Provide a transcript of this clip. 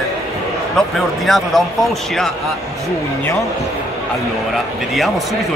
L'ho preordinato da un po', uscirà a giugno. Allora, vediamo subito.